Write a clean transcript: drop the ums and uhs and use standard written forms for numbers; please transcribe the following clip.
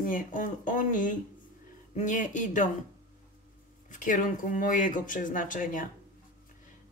Nie, oni nie idą w kierunku mojego przeznaczenia.